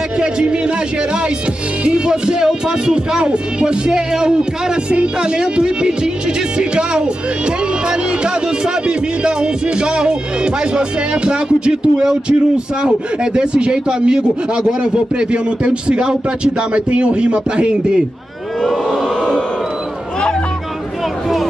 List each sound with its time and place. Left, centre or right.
0.2 s a sound: right
1.9 s music: centre
16.9 s music: right
18.9 s chant: centre